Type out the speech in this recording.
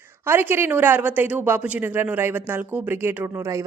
Arakere 165, Bapujinagar 154, brigade road 150.